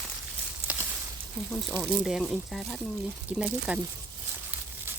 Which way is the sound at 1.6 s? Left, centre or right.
Centre.